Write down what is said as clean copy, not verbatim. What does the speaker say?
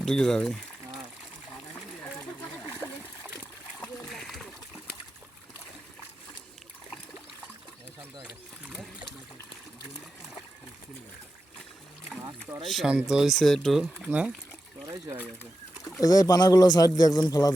ঢুকে যাবে। শান্ত হয়েছে একটু না? এই যে পানাগুলো সাইড দিয়ে একজন ফেলা।